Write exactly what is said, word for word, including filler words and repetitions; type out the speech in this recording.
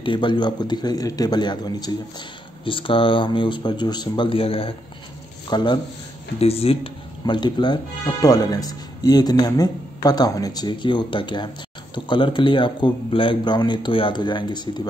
Table जो आपको दिख रही है, ये टेबल याद होनी चाहिए, जिसका हमें उस पर जो सिंबल दिया गया है colour, digit, multiplier और टॉलरेंस, ये इतने हमें पता होने चाहिए कि ये होता क्या है। तो कलर के लिए आपको ब्लैक, ब्राउन ये तो याद हो जाएंगे सीधी बात।